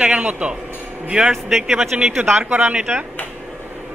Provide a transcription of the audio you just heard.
টাকার মতো। ভিউয়ার্স দেখতে পাচ্ছেন, একটু দাঁড় করান এটা।